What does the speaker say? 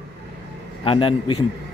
And then we can